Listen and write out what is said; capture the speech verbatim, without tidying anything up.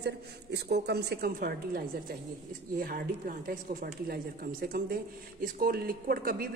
इसको कम से कम फर्टिलाइज़र चाहिए। ये हार्डी प्लांट है, इसको फर्टिलाइज़र कम से कम दें। इसको लिक्विड कभी भी।